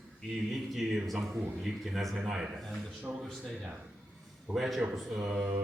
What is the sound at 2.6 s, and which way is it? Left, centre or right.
Speech, centre.